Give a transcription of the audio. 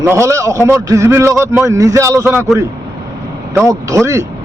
নহ'লে অসমৰ DGPৰ লগত মই নিজে আলোচনা কৰি তেওঁক ধৰি।